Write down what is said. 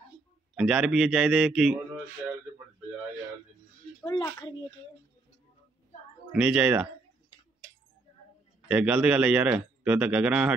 50 रपेऽ चाहिदे कि? ओह् लक्ख रपेऽ चाहिदा। नेईं चाहिदा। एह् गलत गल्ल ऐ यार, तुस धक्का करा।